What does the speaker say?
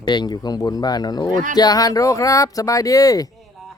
เองอยู่ข้างบนบ้านนั่นโอ้จาฮันโรครับ สบายดี